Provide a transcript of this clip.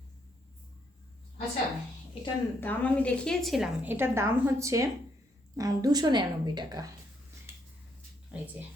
আচ্ছা, এটার দাম আমি দেখিয়েছিলাম, এটার দাম হচ্ছে 299 টাকা। এই যে।